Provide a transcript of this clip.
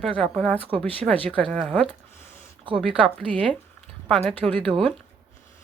बघा, आपण आज कोबीची भाजी करणार आहोत. कोबी कापली आहे, पाण्यात ठेवली धुवून.